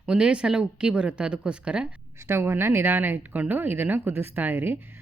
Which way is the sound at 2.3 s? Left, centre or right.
Right.